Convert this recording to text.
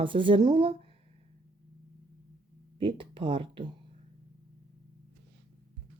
Зазирнула під парту.